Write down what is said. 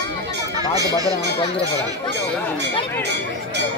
பார்த்து பத்திரம் தொலைஞ்சிட போகிறேன்.